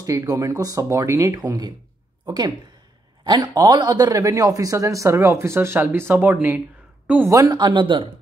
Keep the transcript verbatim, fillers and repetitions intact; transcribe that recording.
State government को subordinate होंगे। Okay, and all other revenue officers and survey officers shall be subordinate to one another.